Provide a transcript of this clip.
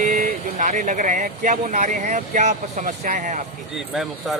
जो नारे लग रहे हैं, क्या वो नारे हैं और क्या समस्याएं हैं आपकी? जी, मैं मुख्तार।